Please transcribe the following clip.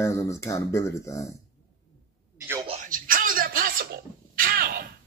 On this accountability thing. Your watch. How is that possible? How?